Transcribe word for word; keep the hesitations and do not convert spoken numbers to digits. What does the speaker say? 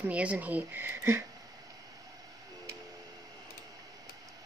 Me, isn't he?